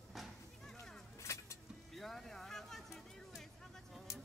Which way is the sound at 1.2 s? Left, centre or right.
Left.